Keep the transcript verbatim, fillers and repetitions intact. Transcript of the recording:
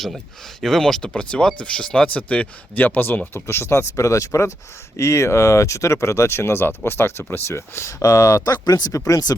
І ви можете працювати в шістнадцяти діапазонах, тобто шістнадцять передач вперед і е, чотири передачі назад. Ось так це працює. Е, так, в принципі, принцип.